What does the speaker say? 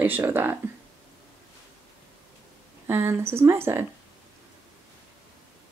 Show that. And this is my side.